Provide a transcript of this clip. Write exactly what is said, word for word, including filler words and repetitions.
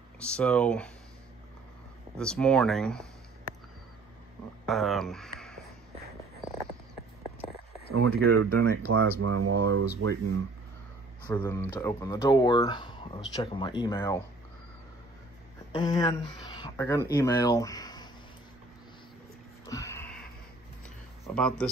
So this morning, um, I went to go donate plasma, and while I was waiting for them to open the door, I was checking my email, and I got an email about this.